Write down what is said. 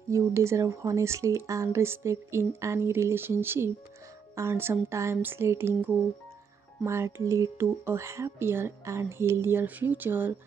You deserve honesty and respect in any relationship, and sometimes letting go might lead to a happier and healthier future.